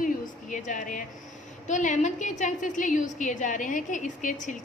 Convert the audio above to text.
Use किए जा रहे हैं? तो लेमन के चंक्स इसलिए यूज़ किए जा रहे हैं कि इसके छिलके।